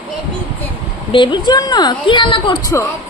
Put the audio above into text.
বেবির জন্য কি রান্না করছো?